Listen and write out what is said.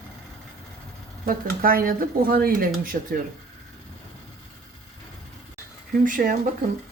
Bakın kaynadı. Buharıyla yumuşatıyorum. Yumuşayan bakın.